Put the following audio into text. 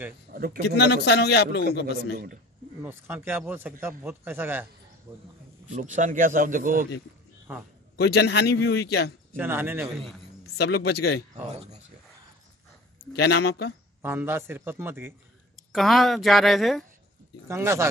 कितना नुकसान हो गया आप लोगों का बस में? नुकसान क्या बोल सकता, बहुत पैसा गया। नुकसान क्या साहब, देखो। हाँ। कोई जनहानि भी हुई क्या? जनहानि नहीं हुई। सब लोग बच गए। हाँ। क्या नाम आपका? पांदा सिरपत मत गई। कहाँ जा रहे थे? गंगा सागर।